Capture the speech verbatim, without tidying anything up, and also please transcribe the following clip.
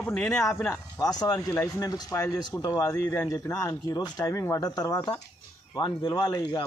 అప్పుడు నేనే ఆపిన, వాస్తవానికి లైఫ్ని ఎందుకు స్పాయిల్ చేసుకుంటావు అది ఇది అని చెప్పిన. ఆయనకి ఈరోజు టైమింగ్ పడ్డ తర్వాత వానికి తెలవాలి ఇక.